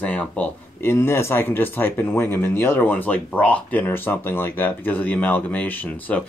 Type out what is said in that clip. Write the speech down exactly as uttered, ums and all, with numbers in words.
Example. In this, I can just type in Wingham. In the other one's like Brockton or something like that because of the amalgamation. So.